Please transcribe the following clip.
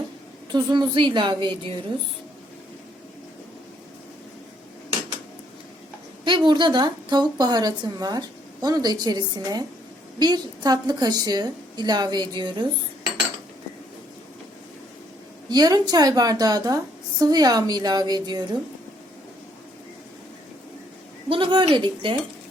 Tuzumuzu ilave ediyoruz. Ve burada da tavuk baharatım var. Onu da içerisine bir tatlı kaşığı ilave ediyoruz. Yarım çay bardağı da sıvı yağımı ilave ediyorum. Bunu böylelikle